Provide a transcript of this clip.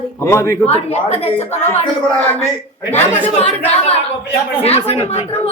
అమ్మా, మీకు వాడు ఎట్లా తెచ్చుతాడో వాడు పడాలండి. లేకపోతే వాడు కావాలి. లేకపోతే మాత్రం.